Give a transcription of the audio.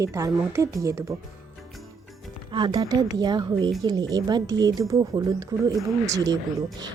তার মধ্যে দিয়ে দেবো। আদাটা দেওয়া হয়ে গেলে এবার দিয়ে দেবো হলুদ গুঁড়ো এবং জিরে গুঁড়ো।